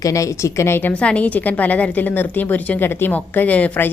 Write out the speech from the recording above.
Chicken items ആണെങ്കിൽ chicken പലതരത്തിൽ നിർത്തിയും പൊരിച്ചും കിടത്തിയും ഒക്കെ ഫ്രൈ.